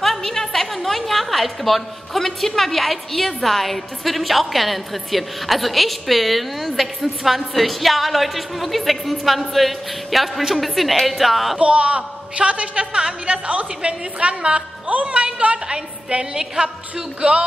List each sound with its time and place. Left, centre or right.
0.0 s a sound: centre
0.8 s a woman's voice: centre
11.5 s a woman's voice: right
16.3 s a woman's voice: right